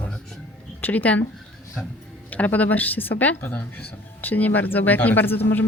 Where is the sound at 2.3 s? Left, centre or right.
Left.